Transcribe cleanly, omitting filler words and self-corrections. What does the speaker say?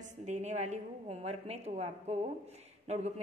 देने वाली हूँ होमवर्क में, तो आपको नोटबुक में।